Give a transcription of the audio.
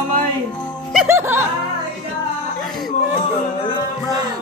Kamay.